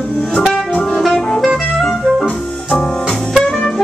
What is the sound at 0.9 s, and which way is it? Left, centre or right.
Music, centre.